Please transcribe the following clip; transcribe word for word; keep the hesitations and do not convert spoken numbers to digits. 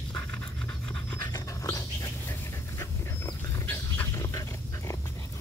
(no speech)